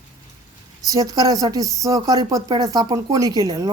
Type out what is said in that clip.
शेतकऱ्यांसाठी सहकारी पतपेढ्या स्थापन कोणी केल्या?